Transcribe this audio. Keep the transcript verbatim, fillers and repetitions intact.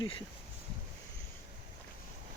Горіхи.